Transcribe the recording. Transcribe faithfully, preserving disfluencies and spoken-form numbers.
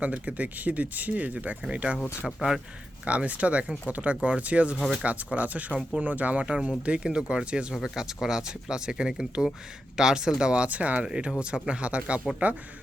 আপনাদেরকে দেখিয়ে দিচ্ছি। এই যে দেখেন, এটা হচ্ছে আপনার কামিজটা, দেখেন কতটা গর্জিয়াসভাবে কাজ করা আছে। সম্পূর্ণ জামাটার মধ্যেই কিন্তু গর্জিয়াসভাবে কাজ করা আছে, প্লাস এখানে কিন্তু টার্সেল দেওয়া আছে। আর এটা হচ্ছে আপনার হাতার কাপড়টা।